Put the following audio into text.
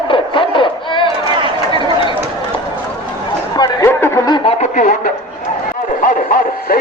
சென்று 8.41. மாடு மாடு மாடு.